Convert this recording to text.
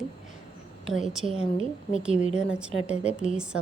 Try చేయండి. మీకు ఈ వీడియో నచ్చినట్టయితే ప్లీజ్.